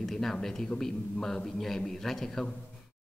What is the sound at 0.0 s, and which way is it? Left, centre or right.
A man's voice, centre.